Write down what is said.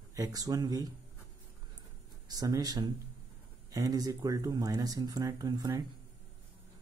X1v summation n is equal to minus infinite to infinite.